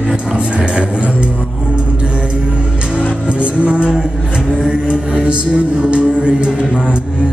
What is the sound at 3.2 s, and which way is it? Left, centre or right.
Music, right.